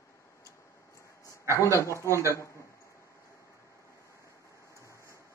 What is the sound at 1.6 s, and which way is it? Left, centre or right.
Speech, left.